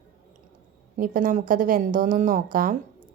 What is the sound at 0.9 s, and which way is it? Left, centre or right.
A woman's voice, right.